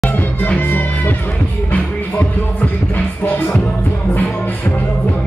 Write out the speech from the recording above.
Dumb talk, my brain can't breathe, all it off like a gun sparks. I love where I'm from, I love where I'm.